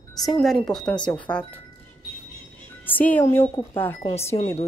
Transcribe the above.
Sem dar importância ao fato. Se eu me ocupar com o ciúme dos